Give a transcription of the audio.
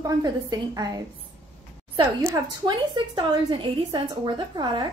Coupon for the St. Ives. So you have $26.80 worth of product.